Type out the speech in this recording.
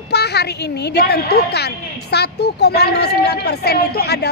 Upah hari ini ditentukan 1,09% itu.